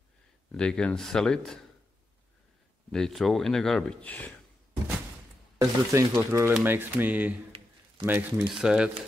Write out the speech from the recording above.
They can sell it, they throw in the garbage. That's the thing what really makes me sad.